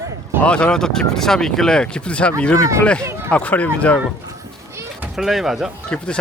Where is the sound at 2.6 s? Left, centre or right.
Right.